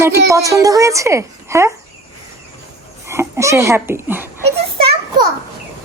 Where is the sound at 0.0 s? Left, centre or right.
Centre.